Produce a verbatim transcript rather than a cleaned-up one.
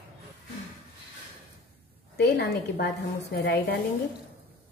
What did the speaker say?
तेल आने के बाद हम उसमें राई डालेंगे।